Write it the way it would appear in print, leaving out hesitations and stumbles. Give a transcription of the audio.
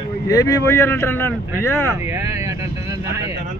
ये भी वही है टनल भैया।